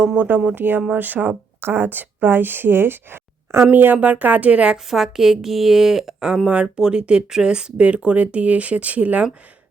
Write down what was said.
মোটামুটি আমার সব কাজ প্রায় শেষ। আমি আবার কাজের এক ফাঁকে গিয়ে আমার পরিদের ড্রেস বের করে দিয়ে এসেছিলাম।